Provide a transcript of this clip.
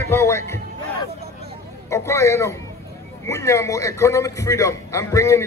Paperwork. Ɔkɔɔyɛ no, munya mo economic freedom. I'm bringing.